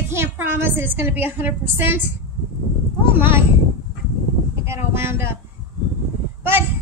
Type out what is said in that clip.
I can't promise that it's going to be 100%. Oh my, I got all wound up. But